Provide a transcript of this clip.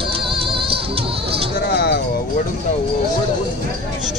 जरा वडून.